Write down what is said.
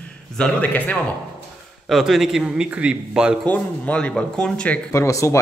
Za lude, kaj snemamo. Evo, tu je neki mikri balkon, mali balkonček. Prva soba.